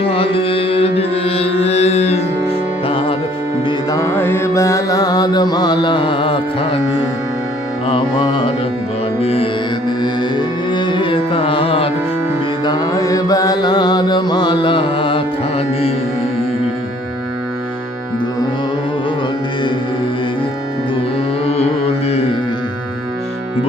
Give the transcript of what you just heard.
দে, তার বিদায় বেলার মালা খানি আমার গলে দে, তার বিদায় বেলার মালা খানি দোলে দোলে।